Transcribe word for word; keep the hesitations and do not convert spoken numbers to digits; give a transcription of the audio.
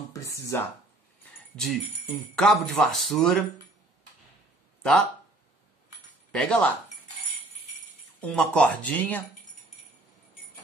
Precisar de um cabo de vassoura, tá? Pega lá. Uma cordinha.